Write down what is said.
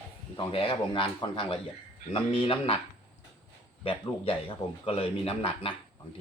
มีของแท้ครับผมงานค่อนข้างละเอียดมีน้ำหนัก แบตลูกใหญ่ครับผมก็เลยมีน้ำหนักนะบางที